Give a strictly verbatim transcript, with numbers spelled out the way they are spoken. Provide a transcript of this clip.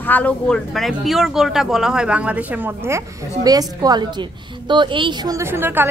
ভালো গোল্ড, মানে পিওর গোল্ডটা বলা হয় বাংলাদেশের মধ্যে, বেস্ট কোয়ালিটির। তো এই সুন্দর সুন্দর।